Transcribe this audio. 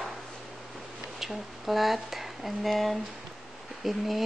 Coklat, and then ini.